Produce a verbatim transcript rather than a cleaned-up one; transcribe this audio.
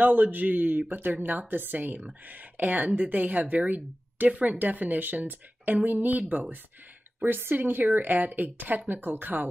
But they're not the same. And they have very different definitions, and we need both. We're sitting here at a technical college.